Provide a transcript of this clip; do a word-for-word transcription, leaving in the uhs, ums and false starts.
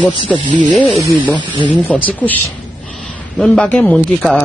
Gon ti tèt vire, epi bon, m vin fon ti kouche. Men m pa gen moun ki ka.